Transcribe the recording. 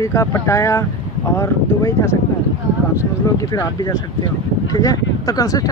का पटाया और दुबई जा सकता हूँ, तो आप समझ लो कि फिर आप भी जा सकते हो, ठीक है। तो कंसिस्टेंट।